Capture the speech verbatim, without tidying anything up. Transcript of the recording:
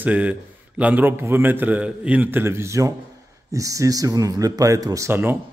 C'est l'endroit où vous pouvez mettre une télévision ici si vous ne voulez pas être au salon.